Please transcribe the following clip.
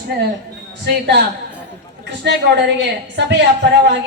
ಶ್ರೀಯುತ ಕೃಷ್ಣೇಗೌಡರಿಗೆ ಸಭೆಯ ಪರವಾಗಿ.